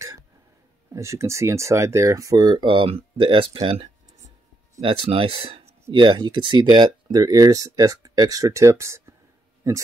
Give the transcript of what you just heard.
As you can see inside there for the S Pen. That's nice. Yeah, you can see that there is extra tips.